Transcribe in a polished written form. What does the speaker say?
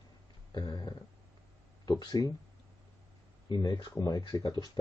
Το ψ είναι 6,6 εκατοστά.